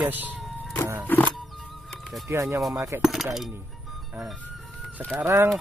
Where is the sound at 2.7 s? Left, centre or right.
Right.